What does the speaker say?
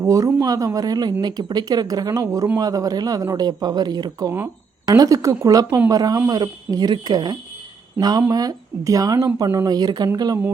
ஒரு மாதம் வரையிலும், இன்றைக்கி பிடிக்கிற கிரகணம் ஒரு மாதம் வரையிலும் அதனுடைய பவர் இருக்கும். மனதுக்கு குழப்பம் வராமல் இருக்க நாம் தியானம் பண்ணணும். இரு கண்களை.